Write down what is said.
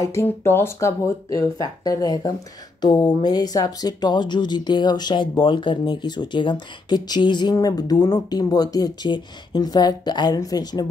I think toss का बहुत factor रहेगा, तो मेरे हिसाब से टॉस जो जीतेगा वो शायद बॉल करने की सोचेगा कि चेजिंग में दोनों टीम बहुत ही अच्छी है। इनफैक्ट आयरन फिंच ने।